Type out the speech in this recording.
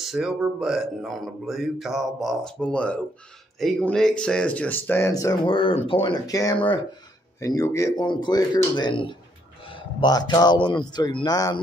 Silver button on the blue call box below. Eagle Nick says just stand somewhere and point a camera and you'll get one quicker than by calling them through 9.